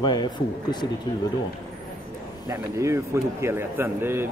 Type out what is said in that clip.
Vad är fokus i ditt huvud då? Nej, men det är ju att få ihop helheten.